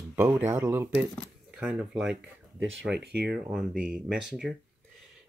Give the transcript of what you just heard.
Bowed out a little bit, kind of like this right here on the Messenger.